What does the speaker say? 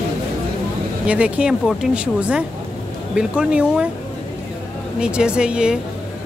ये देखिए important shoes हैं, बिल्कुल न्यू है। नीचे से ये।